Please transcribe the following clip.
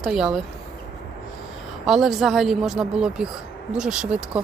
Стояли. Але взагалі можна було б їх дуже швидко.